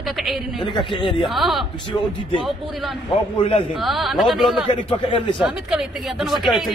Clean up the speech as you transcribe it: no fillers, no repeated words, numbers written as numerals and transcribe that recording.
Ka ceerinay. Idinkaa ka ceeriya? Haa. Dugsiga u diideen? Waa u quuri laan. Waa u quuri laadihiin. 2 bilood markay dhigto waa ka ceerinaysaan. Mid kale tagay haddana waa ka.